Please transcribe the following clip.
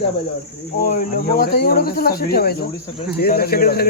मग आता एवढं कसं लक्षात ठेवायचं? एवढी सगळं.